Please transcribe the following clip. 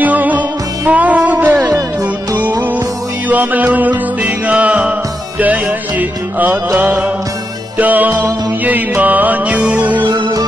မိုးတဲ့ထူထူရွာမလို့စင်ကတိုင်းရှိအာသာတောင်ရိပ်မာညူ။